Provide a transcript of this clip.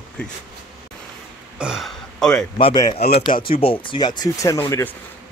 Peace. Okay, my bad. I left out two bolts. You got two 10 millimeters.